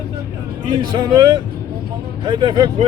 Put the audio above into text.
İnsanı hedefe koy.